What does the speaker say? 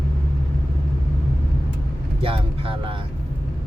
ยางพารา